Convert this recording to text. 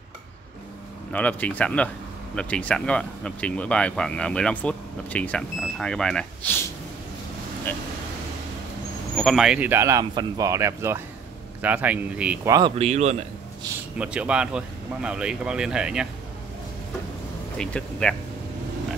Nó lập trình sẵn rồi, lập trình sẵn các bạn, lập trình mỗi bài khoảng 15 phút, lập trình sẵn ở hai cái bài này. Đấy. Một con máy thì đã làm phần vỏ đẹp rồi, giá thành thì quá hợp lý luôn đấy, 1,3 triệu thôi. Các bác nào lấy các bác liên hệ nhé. Hình thức đẹp. Đấy.